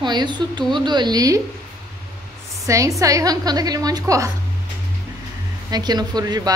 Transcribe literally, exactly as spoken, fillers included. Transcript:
Com isso tudo ali, sem sair arrancando aquele monte de cola. Aqui no furo de baixo.